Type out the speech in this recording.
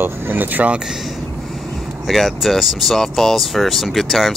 In the trunk, I got some softballs for some good times.